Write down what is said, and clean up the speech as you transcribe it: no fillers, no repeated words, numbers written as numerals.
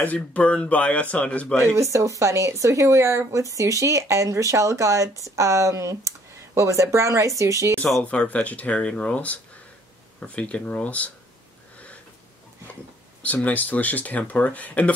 As he burned by us on his bike. It was so funny. So here we are with sushi, and Rachelle got, what was it, brown rice sushi. It's all of our vegetarian rolls, or vegan rolls. Some nice delicious tempura. And the